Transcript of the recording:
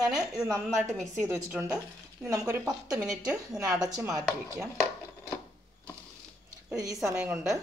ഞാൻ ഇത് നന്നായിട്ട് മിക്സ് ചെയ്ത് വെച്ചിട്ടുണ്ട്. ഇനി നമുക്കൊരു 10 മിനിറ്റ് ഇതിനെ അടച്ച് മാറ്റി വയ്ക്കാം. അപ്പോൾ ഈ സമയം കൊണ്ട്